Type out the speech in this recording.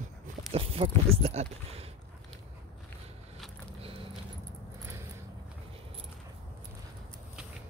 What the fuck was that?